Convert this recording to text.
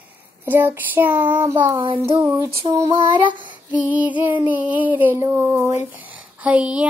રક્ષા બાંધું છું મારા વીરને રે લોલ. હૈયા.